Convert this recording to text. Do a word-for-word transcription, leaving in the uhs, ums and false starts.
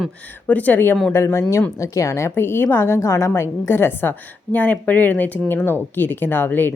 ഒരു ചെറിയ മൂടൽമഞ്ഞും ഒക്കെയാണ്. അപ്പോൾ ഈ ഭാഗം കാണാൻ ഭയങ്കര രസമാണ്. ഞാൻ എപ്പോഴും എഴുന്നേറ്റ് ഇങ്ങനെ നോക്കിയിരിക്കും രാവിലെ.